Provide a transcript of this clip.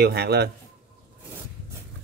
Đều hạt lên.